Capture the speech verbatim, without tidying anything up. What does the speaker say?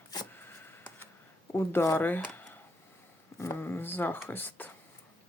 Удари. М, Захист.